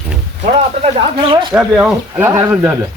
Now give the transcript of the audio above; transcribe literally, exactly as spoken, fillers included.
થોડા આપણે તો જા ફેર હવે. એ બે હું. અલા સરપંચ બે બે.